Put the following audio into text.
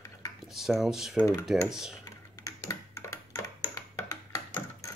It sounds very dense.